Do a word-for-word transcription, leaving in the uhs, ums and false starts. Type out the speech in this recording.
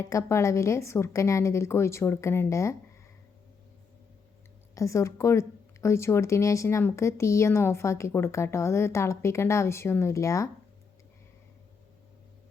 Cup അളവിൽ സുർക്ക ഞാനിതിലേക്ക് ഒഴിച്ചു കൊടുക്കുന്നുണ്ട്. സുർക്ക ഒഴിച്ചു കൊടുത്തതിന് ശേഷം നമുക്ക് തീയൊന്ന് ഓഫാക്കി കൊടുക്കാം കേട്ടോ. അത് തിളപ്പിക്കേണ്ട ആവശ്യമൊന്നുമില്ല.